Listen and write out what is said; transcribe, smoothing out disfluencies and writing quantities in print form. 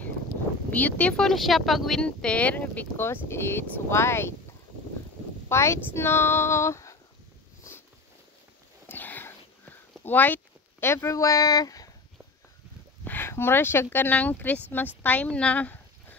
Beautiful siya pag winter because it's white. White snow. White everywhere. Mura siya kanang Christmas time na.